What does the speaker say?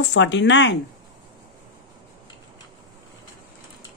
49.